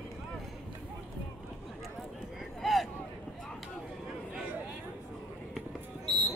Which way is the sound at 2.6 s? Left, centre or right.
Centre.